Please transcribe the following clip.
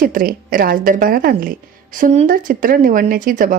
चित्रे राजदरबारात आणले. सुंदर चित्र निवडण्याची जबाबदारी.